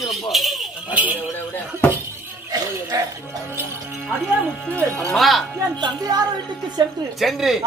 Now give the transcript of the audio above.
அதே முத்து அம்மா என் தந்தையார் வீட்டுக்கு சென்று.